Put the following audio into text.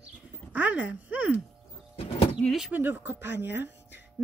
Ale mieliśmy do kopania.